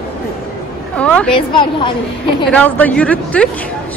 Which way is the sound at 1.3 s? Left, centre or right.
Centre.